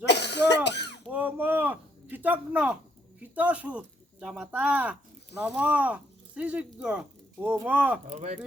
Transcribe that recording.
যজ্ঞ হোম কৃতজ্ঞ কৃতসু জামাতা নম শ্রীযজ্ঞ হোম।